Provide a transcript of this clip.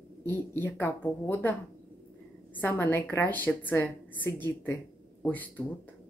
І яка погода? Саме найкраще — це сидіти ось тут.